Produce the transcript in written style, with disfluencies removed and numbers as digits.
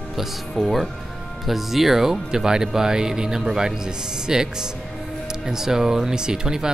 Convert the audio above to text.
plus 4 plus 0 divided by the number of items is 6. And so let me see, 25